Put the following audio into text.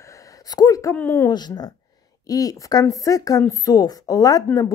Сколько можно? И в конце концов, ладно бы.